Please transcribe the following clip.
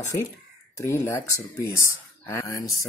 Profit 3 lakhs rupees. Answer.